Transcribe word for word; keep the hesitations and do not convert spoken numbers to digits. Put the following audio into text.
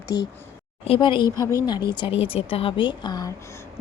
এবার এইভাবেই নাড়িয়ে চাড়িয়ে যেতে হবে। আর।